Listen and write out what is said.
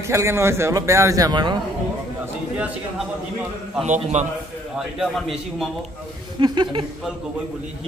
খেল কেনেকুৱা হৈছে? অলপ বেয়া হৈছে আমাৰ ন। এতিয়া ছেকেণ্ড হাফত দিম আৰু। মই সোমাম। এতিয়া আমাৰ মেচি সোমাব, উৎপল গগৈ বুলি।